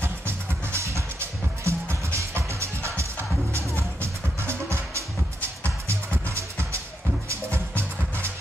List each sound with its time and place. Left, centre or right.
0.0 s music: right